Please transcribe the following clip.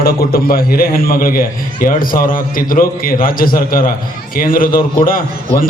ಕುಟುಂಬ ಹಿರೇ ಹೆಣ್ಮಗಳಿಗೆ 2000 ಹಾಕ್ತಿದ್ರು ರಾಜ್ಯ ಸರ್ಕಾರ. ಕೇಂದ್ರದವ್ರು ಕೂಡ 1.